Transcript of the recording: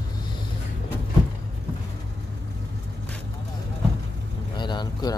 Aylanib ko'ramiz.